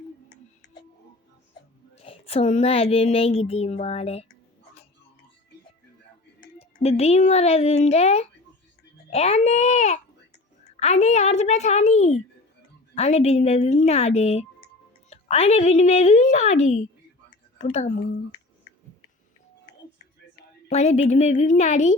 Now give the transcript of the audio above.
Sonra evime gideyim bari. Bebeğim var evimde. E anne. Anne yardım et anne. Anne benim evim nerede? Anne benim evim nerede? Burada mı? Anne benim evim nerede?